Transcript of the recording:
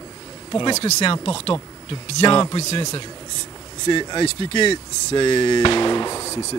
Pourquoi est-ce que c'est important de bien positionner sa joue? C'est à expliquer, c'est